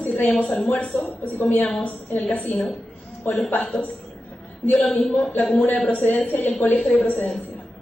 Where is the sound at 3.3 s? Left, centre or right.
Left.